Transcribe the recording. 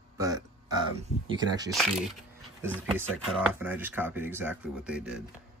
But you can actually see this is the piece I cut off, and I just copied exactly what they did.